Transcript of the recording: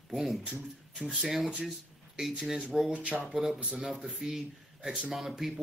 Boom, two sandwiches, 18-inch rolls, chop it up. It's enough to feed X amount of people.